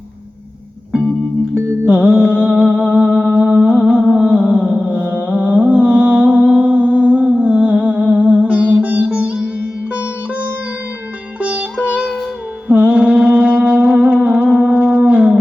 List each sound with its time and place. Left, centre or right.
1.9 s music: right
11.3 s music: right
12.6 s mantra: right
14.0 s humming: right